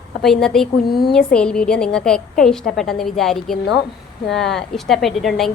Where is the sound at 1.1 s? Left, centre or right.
Centre.